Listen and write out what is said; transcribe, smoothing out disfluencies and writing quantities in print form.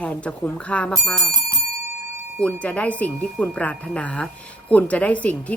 นจะคุ้มค่ามากๆ คุณจะได้สิ่งที่คุณปรารถนา คุณจะได้สิ่งที่